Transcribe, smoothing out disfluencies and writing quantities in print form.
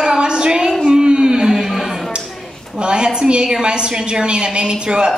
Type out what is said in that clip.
Do I want to drink? Well, I had some Jägermeister in Germany and it made me throw up.